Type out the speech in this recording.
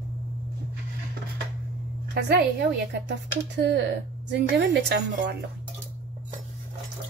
ከዛ ይሄው የከተፍኩት ዝንጅብል እጨምረዋለሁ።